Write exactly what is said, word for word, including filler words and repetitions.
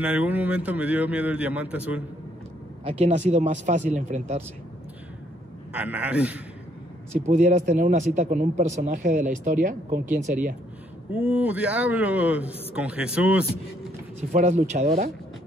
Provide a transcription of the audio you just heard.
En algún momento me dio miedo el diamante azul. ¿A quién ha sido más fácil enfrentarse? A nadie. Si pudieras tener una cita con un personaje de la historia, ¿con quién sería? ¡Uh, diablos! Con Jesús. Si fueras luchadora.